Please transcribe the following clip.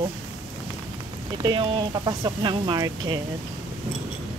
Ito yung papasok ng market.